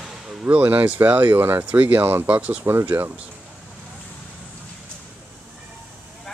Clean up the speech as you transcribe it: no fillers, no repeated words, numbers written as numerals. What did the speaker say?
A really nice value in our 3-gallon Buxus Winter Gems.